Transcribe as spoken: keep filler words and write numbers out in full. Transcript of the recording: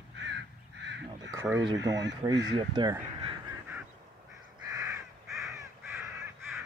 Now the crows are going crazy up there.